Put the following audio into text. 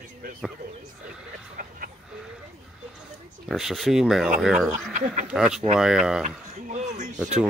There's a female here. That's why the two